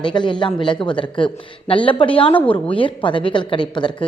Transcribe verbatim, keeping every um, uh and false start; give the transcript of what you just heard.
தடைகள் எல்லாம் விலகுவதற்கு, நல்லபடியான ஒரு உயர் பதவிகள் கிடைப்பதற்கு.